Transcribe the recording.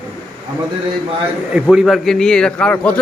আমাদের এই মায়ের এই পরিবারকে নিয়ে এরা কার কত।